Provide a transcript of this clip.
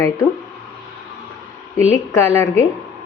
ಆಯಿತು. ಇಲ್ಲಿ ಕಾಲರ್ಗೆ.